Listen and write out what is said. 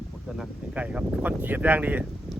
บ่เกินนั้นใกล้ๆครับคอนกรีตอย่างดี